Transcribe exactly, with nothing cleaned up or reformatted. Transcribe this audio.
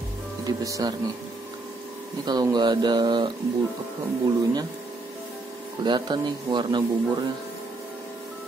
Jadi besar nih. Ini kalau nggak ada bulu, apa, bulunya kelihatan nih warna buburnya.